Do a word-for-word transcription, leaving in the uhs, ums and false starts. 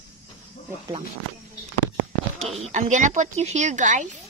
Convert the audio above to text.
Wait lang. Okay, I'm gonna put you here, guys.